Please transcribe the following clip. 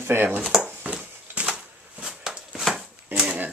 Family. And